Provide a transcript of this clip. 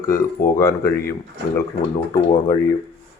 പോകാൻ കഴിയും, നിങ്ങൾക്ക് മുന്നോട്ട് പോകാൻ കഴിയും.